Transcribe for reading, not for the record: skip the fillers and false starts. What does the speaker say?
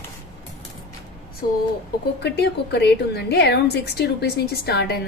So ఒక్కొక్కటి ఒక్కొక్క rate ఉందండి. అరౌండ్ 60 రూపీస్ నుంచి స్టార్ట్ అయింది.